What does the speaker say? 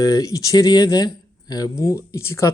İçeriye de bu iki kat.